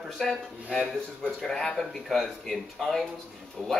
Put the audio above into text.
And this is what's going to happen because in times like